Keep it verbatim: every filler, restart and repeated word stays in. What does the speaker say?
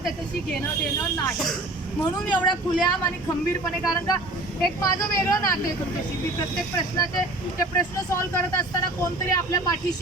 त्याच्याशी घेणं देणं नाही. म्हणून एवढ्या खुलेआम आणि खंबीरपणे, कारण का एक माझं वेगळं नातं आहे तुमच्याशी. मी प्रत्येक प्रश्नाचे ते प्रश्न सॉल्व्ह करत असताना कोणतरी आपल्या पाठीशी.